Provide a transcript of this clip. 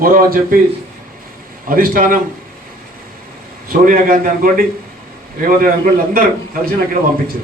పోరాం అని చెప్పి అధిష్టానం సోనియా గాంధీ అనుకోండి, రేవంత్ రెడ్డి అనుకోండి, అందరూ కలిసి నాకు ఇక్కడ పంపించారు.